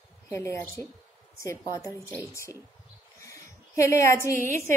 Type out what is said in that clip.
ହେଲେ ଆଜି ସେ ବଦଳି ଯାଇଛି। ହେଲେ ଆଜି ସେ।